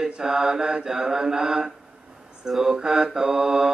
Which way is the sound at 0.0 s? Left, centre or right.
Centre.